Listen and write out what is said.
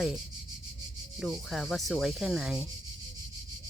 ดูค่ะว่าสวยแค่ไหน